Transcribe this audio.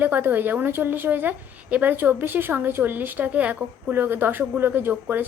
কত হয়ে যায়? 39 হয়ে যায়। এবারে 24-এর সঙ্গে 40টাকে এককগুলো দশকগুলোকে যোগ করে।